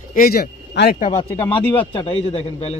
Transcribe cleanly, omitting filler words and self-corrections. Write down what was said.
এই যে আরেকটা বাচ্চা, এটা মাদি বাচ্চাটা, এই যে দেখেন ব্যালেন্স।